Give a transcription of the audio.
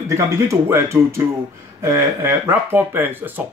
They can begin to wrap up.